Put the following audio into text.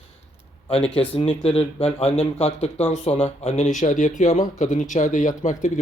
Hani kesinlikle ben annem kalktıktan sonra annen içeride yatıyor ama kadın içeride yatmakta bile.